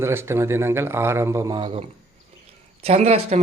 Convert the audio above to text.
சந்திராஷ்டம தினங்கள் ஆரம்பமாகும். சந்திராஷ்டம.